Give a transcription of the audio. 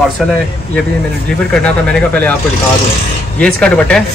Parcel है, ये भी मैंने डिलीवर करना था, मैंने कहा पहले आपको दिखा दूँ। ये इसका दुपट्टा है।